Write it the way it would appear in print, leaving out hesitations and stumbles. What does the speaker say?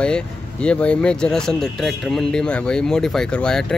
ये भाई major Assandh tractor मंडी में है भाई, मॉडिफाई करवाया।